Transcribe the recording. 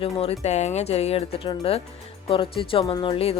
ഒരു മുറി തേങ്ങ ചെറിയ എടുത്തിട്ടുണ്ട്. കുറച്ച് ചുമന്നുള്ളി.